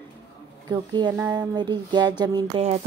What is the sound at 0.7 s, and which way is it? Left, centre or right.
A woman's voice, centre.